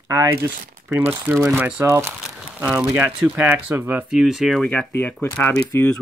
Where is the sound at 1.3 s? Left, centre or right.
Right.